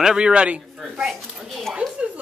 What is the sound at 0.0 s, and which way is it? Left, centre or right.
Speech, centre.